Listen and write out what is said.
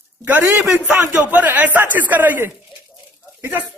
गरीब इंसान के ऊपर ऐसा चीज कर रही है।